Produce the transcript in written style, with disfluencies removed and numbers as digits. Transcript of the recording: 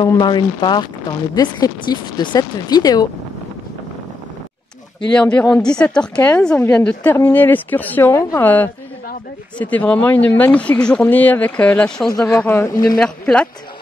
Marine Park dans le descriptif de cette vidéo. Il est environ 17h15, on vient de terminer l'excursion. C'était vraiment une magnifique journée avec la chance d'avoir une mer plate.